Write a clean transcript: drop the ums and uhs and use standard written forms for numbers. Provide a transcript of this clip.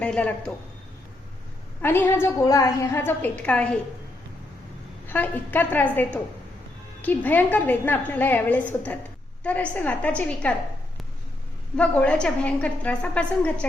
लागतो आणि हा जो गोळा आहे, हा जो पेटका आहे, हा इतका त्रास देतो की भयंकर वेदना आपल्याला यावेळेस होतात. तर असे वाताचे विकार व गोळ्याच्या भयंकर त्रासापासून घरच्या